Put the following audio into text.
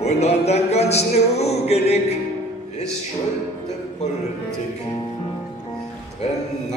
Und an dem ganzen Unglück ist schuld die Politik. Drin.